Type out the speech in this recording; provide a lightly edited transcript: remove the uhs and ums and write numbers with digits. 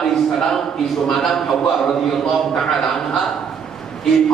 alayhi salam e so madam Hawa radiyallahu ta'ala anha, e